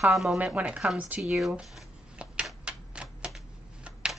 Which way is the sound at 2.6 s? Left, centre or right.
Centre.